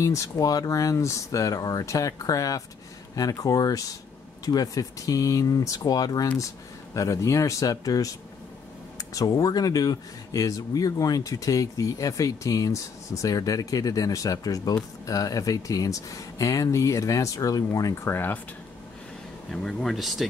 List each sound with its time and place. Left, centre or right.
0.0 s speech: left
18.0 s speech: left
19.5 s speech: centre